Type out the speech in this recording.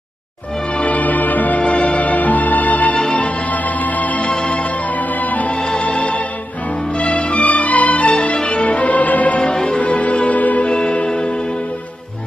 (no speech)